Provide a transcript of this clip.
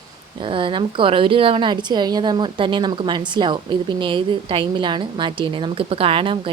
നമുക്ക് ഒരു തവണ അടിച്ചു കഴിഞ്ഞാൽ തന്നെ നമുക്ക് മനസ്സിലാവും ഇത് പിന്നെ ഏത് ടൈമിലാണ് മാറ്റിയത്. നമുക്കിപ്പോൾ കാണാൻ.